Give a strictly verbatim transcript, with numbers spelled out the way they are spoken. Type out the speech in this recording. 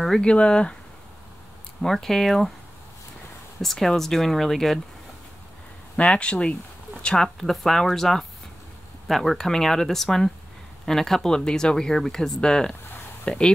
Arugula, more kale. This kale is doing really good. And I actually chopped the flowers off that were coming out of this one, and a couple of these over here because the, the